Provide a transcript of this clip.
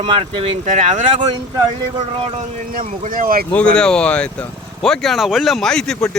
ಮಾಡ್ತೀವಿ ಅಂತಾರೆ. ಅದ್ರಾಗೂ ಇಂಥ ಹಳ್ಳಿಗಳ ರೋಡು ನಿನ್ನೆ ಮುಗದೇ ಹೋಯ್ತು. ಮುಗ್ದೆ ಹೋಯ್ತು. ಓಕೆ ಅಣ್ಣ, ಒಳ್ಳೆ ಮಾಹಿತಿ ಕೊಟ್ಟಿದ್ದೀರಾ.